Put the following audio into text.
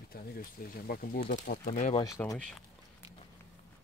Bir tane göstereceğim. Bakın burada patlamaya başlamış.